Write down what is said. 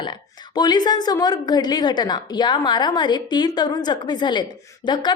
पोलिसांसमोर घडली घटना. या मारामारीत तीन तरुण जखमी झालेत. धक्का.